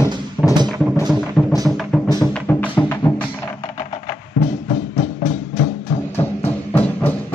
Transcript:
(no speech)